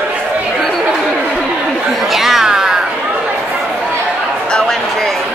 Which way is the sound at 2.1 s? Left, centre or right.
Centre.